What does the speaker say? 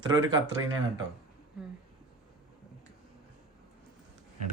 ഇത്ര ഒരു കത്രീനയാണ് കേട്ടോ.